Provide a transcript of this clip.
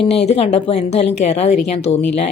പിന്നെ ഇത് കണ്ടപ്പോൾ എന്തായാലും കയറാതിരിക്കാൻ തോന്നിയില്ല.